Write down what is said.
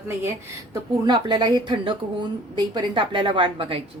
नाहीये, तर पूर्ण आपल्याला हे थंड होऊन देईपर्यंत आपल्याला वाट बघायची.